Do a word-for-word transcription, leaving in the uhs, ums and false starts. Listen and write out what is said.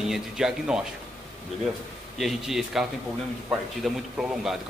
Linha de diagnóstico, beleza? E a gente, esse carro tem problema de partida muito prolongado.